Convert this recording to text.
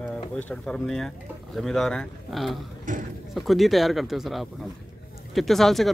कोई stud farm नहीं है, जमींदार हैं। हाँ सर, खुद ही तैयार करते हो सर आप? कितने साल से कर?